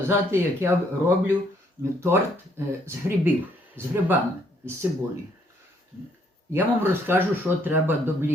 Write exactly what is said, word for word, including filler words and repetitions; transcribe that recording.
Показати, як я роблю торт е, з грибів, з грибами, з цибулею. Я вам розкажу, що треба до блінів.